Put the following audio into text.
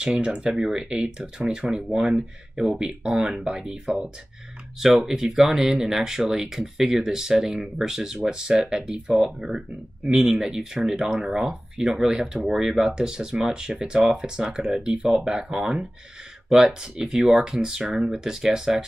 Change on February 8th of 2021, it will be on by default. So if you've gone in and actually configured this setting versus what's set at default, meaning that you've turned it on or off, you don't really have to worry about this as much. If it's off, it's not going to default back on. But if you are concerned with this guest access